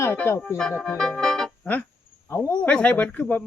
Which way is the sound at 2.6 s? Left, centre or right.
Left.